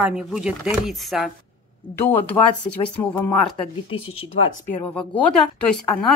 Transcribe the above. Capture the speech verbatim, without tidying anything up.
Вами будет дариться до двадцать восьмого марта две тысячи двадцать первого года, то есть она